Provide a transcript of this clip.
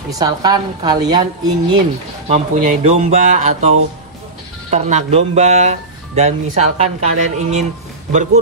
Misalkan kalian ingin mempunyai domba atau ternak domba, dan misalkan kalian ingin berkurban.